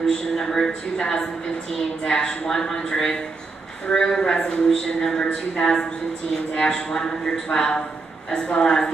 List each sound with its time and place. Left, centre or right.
0.0 s a woman's voice: centre